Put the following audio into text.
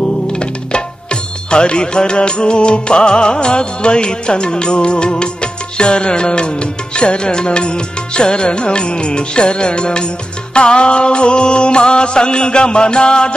హరిహర రూపాద్వైతంలో శరణం శరణం శరణం శరణం. ఆవో మా సంగమనాద.